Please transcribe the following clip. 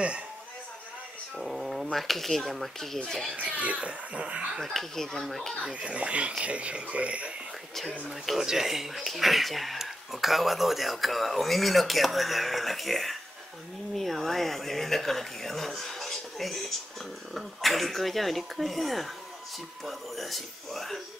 おー、巻き毛じゃ巻き毛じゃ。巻き毛じゃ巻き毛じゃ。くーちゃんの巻き毛じゃ巻き毛じゃ。お顔はどうじゃ、お顔は。お耳の毛はどうじゃ、お耳の毛は。お耳はわやじゃ。お耳の中の毛がの。お利口じゃ、お利口じゃ。尻尾はどうじゃ、尻尾は。